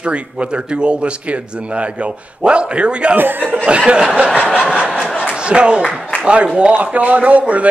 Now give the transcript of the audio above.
Street with their two oldest kids, and I go, well, here we go. So I walk on over there.